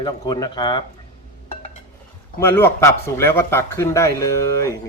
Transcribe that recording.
ไม่ต้องคนนะครับ เมื่อลวกตับสุกแล้วก็ตักขึ้นได้เลย